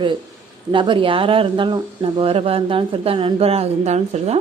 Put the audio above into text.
நபர் யாராக இருந்தாலும், நம்ம உறவாக இருந்தாலும் சரிதான், நண்பராக இருந்தாலும் சரிதான்.